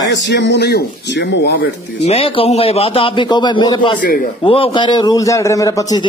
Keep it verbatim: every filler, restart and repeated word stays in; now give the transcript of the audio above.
मैं C M O नहीं हूँ, C M O वहाँ बैठती है। मैं कहूंगा ये बात, आप भी कहो भाई मेरे पास वो कह रहे रूल चल रहे मेरा पच्चीस।